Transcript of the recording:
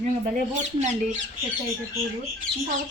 నిజంగా భలే పోతుందండి చెట్టు అయితే పూలు. ఇంకా.